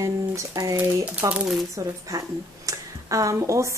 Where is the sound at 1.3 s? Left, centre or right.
Centre.